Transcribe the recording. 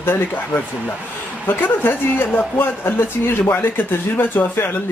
ذلك أحباب في الله. فكانت هذه الأكواد التي يجب عليك تجربتها فعلا.